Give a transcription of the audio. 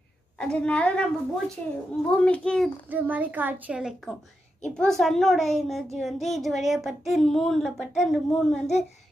அதனால நம்ம பூமிக்கு இது மாதிரி காட்சி அளிக்கும். இப்போது சன்னோட எனர்ஜி வந்து இது வழியாக பட்டு மூணில் பட்டு அந்த மூணு வந்து.